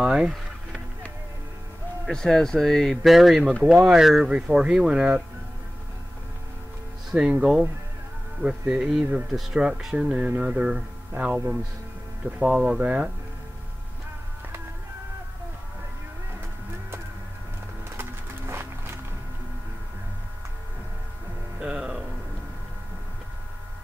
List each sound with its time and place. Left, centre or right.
0.0 s a sound: centre
2.0 s speech: centre
7.1 s speech: centre
10.1 s speech: right
18.5 s music: right
21.5 s music: centre